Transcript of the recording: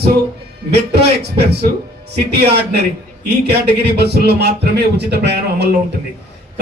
Metro express, city ordinary ఈ category బస్సుల్లో మాత్రమే ఉచిత ప్రయాణం అమల్లో ఉంటుంది.